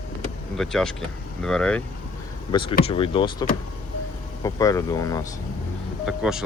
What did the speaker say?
Дотяжки дверей, безключовий доступ. Попереду у нас також.